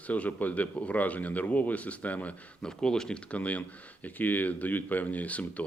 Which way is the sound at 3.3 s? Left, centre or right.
Left.